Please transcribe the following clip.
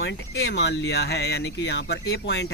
Point A मान लिया है, यानी कि यहाँ पर ए पॉइंट।